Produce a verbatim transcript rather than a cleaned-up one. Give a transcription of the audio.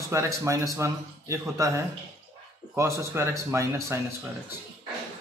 Square x minus one, एक होता है cos square x minus sine square x।